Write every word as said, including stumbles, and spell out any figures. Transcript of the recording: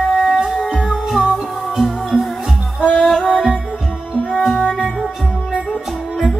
เออนึก นึกนึกนึก